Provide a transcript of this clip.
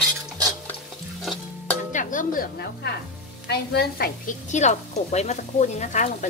หลังจากเริ่มเหลืองแล้วค่ะให้เพื่อนใส่พริกที่เราโขลกไว้เมื่อสักครู่นี้นะคะลงไป